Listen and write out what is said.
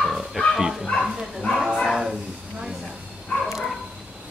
active.